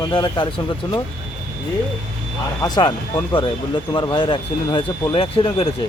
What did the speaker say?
সন্ধ্যাবেলা কালেকশন করছিল দিয়ে আর হাসান ফোন করে বললো তোমার ভাইয়ের অ্যাক্সিডেন্ট হয়েছে, পোলে অ্যাক্সিডেন্ট করেছে।